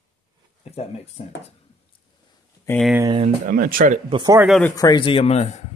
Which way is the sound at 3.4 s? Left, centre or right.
Right.